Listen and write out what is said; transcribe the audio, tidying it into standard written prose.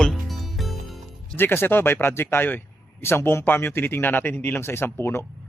Project kasi ito, by project tayo eh. Isang buong farm yung tinitingnan natin, hindi lang sa isang puno.